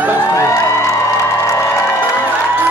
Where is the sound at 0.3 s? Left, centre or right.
Left.